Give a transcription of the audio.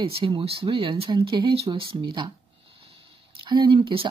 제 모습을 연상케 해 주었습니다. 하나님께서